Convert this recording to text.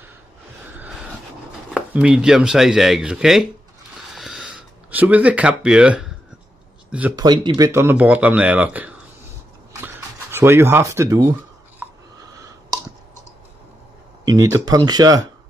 Medium size eggs, okay? So with the cup here, there's a pointy bit on the bottom there, look. So what you have to do, you need to puncture.